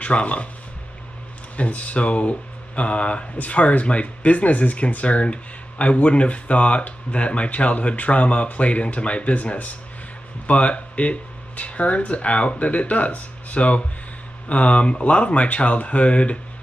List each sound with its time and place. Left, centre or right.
0.0 s speech: left
1.6 s speech: left